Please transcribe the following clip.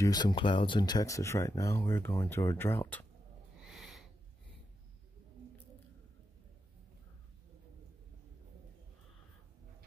Use some clouds in Texas right now. We're going through a drought.